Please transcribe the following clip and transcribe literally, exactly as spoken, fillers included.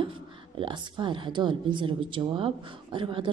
الأصفار هدول بنزلوا بالجواب، وأربعة.